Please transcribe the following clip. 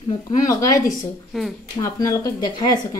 মুখখন লগাই দিছোঁ। মই আপোনালোকক দেখাই আছোঁ।